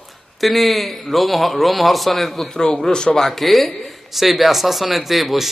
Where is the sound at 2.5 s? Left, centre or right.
Centre.